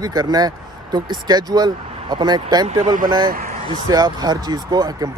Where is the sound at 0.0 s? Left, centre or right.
Centre.